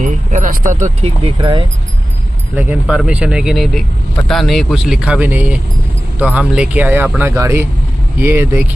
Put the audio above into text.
ये रास्ता तो ठीक दिख रहा है, लेकिन परमिशन है कि नहीं पता नहीं, कुछ लिखा भी नहीं है। तो हम लेके आए अपना गाड़ी। ये देखिए।